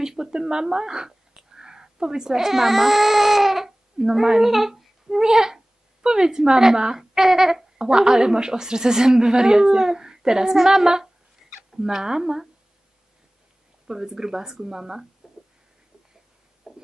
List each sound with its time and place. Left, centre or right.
0.0 s speech: centre
13.8 s speech: centre
16.6 s a sound: centre